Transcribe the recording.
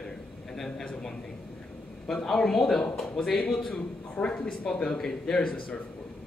and then as a one thing. But our model was able to correctly spot that, okay, there is a surfboard.